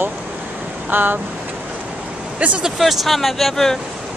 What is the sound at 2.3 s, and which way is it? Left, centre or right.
Speech, right.